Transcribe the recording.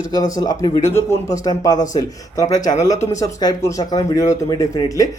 करत असेल, आपले व्हिडिओ जर कोण फर्स्ट टाइम पाहत असेल तर आपल्या चॅनलला तुम्ही सबस्क्राईब करू शकता आणि व्हिडिओला तुम्ही डेफिनेटली.